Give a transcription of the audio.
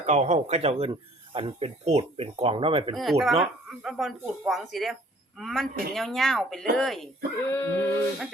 เก่าเฮาเขาเจ้าเอิ้นอันเป็นพูดเป็นกองเนาะแม่เป็นพูดเนาะ แต่ว่ามันบ่พูดกองสิเด้มันเป็นยาวๆไปเลย มัน